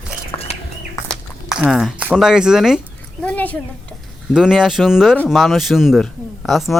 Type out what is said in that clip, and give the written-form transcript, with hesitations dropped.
হ্যাঁ, কোনটা গাইছে জানি? দুনিয়া সুন্দর। দুনিয়া সুন্দর, মানুষ সুন্দর, আসমান।